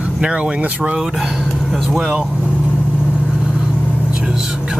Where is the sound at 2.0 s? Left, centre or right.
Centre.